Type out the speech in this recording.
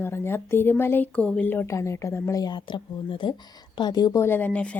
പറഞ്ഞാൽ തിരുമലൈ കോവിലിലോട്ടാണ് കേട്ടോ നമ്മൾ യാത്ര പോകുന്നത്. പതിവ് പോലെ തന്നെ.